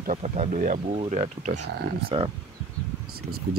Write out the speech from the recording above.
Utapata do ya bure, hatutashukuru sana. Usikuja.